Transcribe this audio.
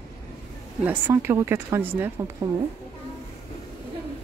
Là, 5,99 € en promo.